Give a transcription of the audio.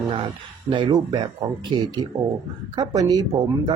งานในรูปแบบของ KTO ครับวันนี้ผม